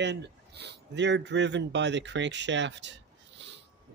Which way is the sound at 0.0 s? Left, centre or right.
Right.